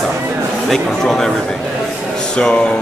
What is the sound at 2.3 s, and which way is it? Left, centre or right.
Speech, centre.